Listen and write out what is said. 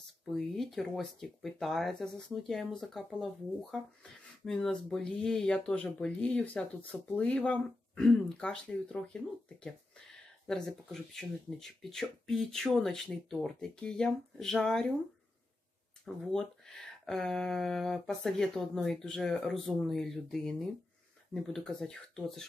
Спить, Ростік питається заснути, я йому закапала вуха. Він у нас боліє, я теж болію, вся тут соплива, кашляю трохи, ну таке. Зараз я покажу печоночний торт, який я жарю. Вот. По совету одної дуже розумної людини. Не буду казати, хто це.